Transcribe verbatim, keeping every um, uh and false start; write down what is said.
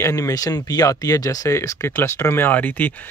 Animation भी आती है जैसे इसके क्लस्टर में आ रही थी।